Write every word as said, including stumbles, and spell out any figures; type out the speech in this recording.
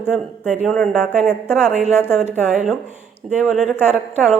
തരി കൊണ്ട് ഉണ്ടാക്കാൻ എത്ര അറിയില്ലാത്തവർക്കായാലും ഇതേപോലെ ഒരു കറക്റ്റ് അളവ്.